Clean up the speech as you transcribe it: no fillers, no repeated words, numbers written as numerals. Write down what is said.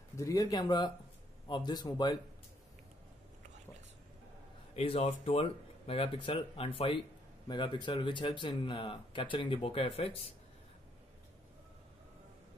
The rear camera of this mobile is of 12 megapixel and 5 megapixel, which helps in capturing the bokeh effects.